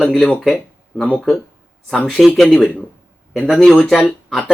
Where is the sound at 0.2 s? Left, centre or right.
Centre.